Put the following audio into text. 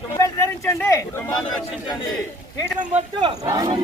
Belt ధరించండి. వద్దు.